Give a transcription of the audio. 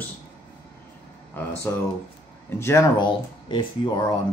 So in general, if you are on